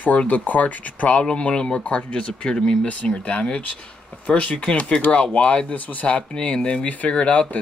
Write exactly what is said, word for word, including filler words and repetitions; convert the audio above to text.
For the cartridge problem, one of the more cartridges appeared to be missing or damaged. At first we couldn't figure out why this was happening, and then we figured out that